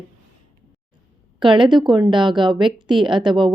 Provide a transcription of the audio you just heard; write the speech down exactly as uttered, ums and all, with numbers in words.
ಕಳೆದುಕೊಂಡಾಗ ವ್ಯಕ್ತಿ ಅಥವಾ.